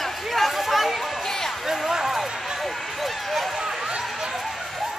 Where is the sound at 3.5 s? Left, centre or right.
Centre.